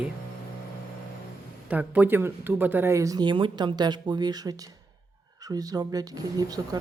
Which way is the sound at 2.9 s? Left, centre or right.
Right.